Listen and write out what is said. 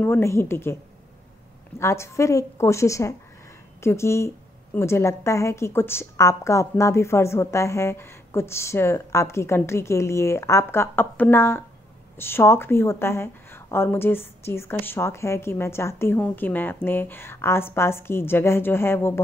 वो नहीं टिके। आज फिर एक कोशिश है, क्योंकि मुझे लगता है कि कुछ आपका अपना भी फ़र्ज़ होता है, कुछ आपकी कंट्री के लिए आपका अपना शौक़ भी होता है। और मुझे इस चीज़ का शौक़ है कि मैं चाहती हूँ कि मैं अपने आसपास की जगह जो है वो।